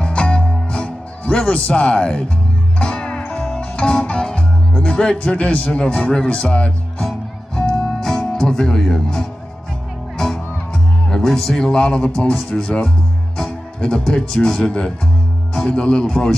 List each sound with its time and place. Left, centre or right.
0.0 s music: centre
5.2 s a man's voice: left
7.0 s music: centre
10.1 s speech: centre